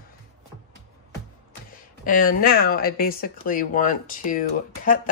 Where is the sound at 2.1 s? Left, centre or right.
Left.